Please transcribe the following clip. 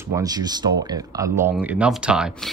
Once you store it a long enough time.